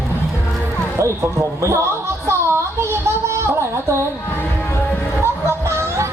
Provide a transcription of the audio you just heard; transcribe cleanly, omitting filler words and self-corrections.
เฮ้ยผมไม่ยอม 2,200ได้ยินแว่ว เท่าไหร่นะตัวเอง ๆขอบคุณนะ